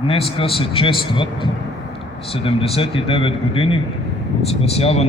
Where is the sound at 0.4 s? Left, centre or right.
Left.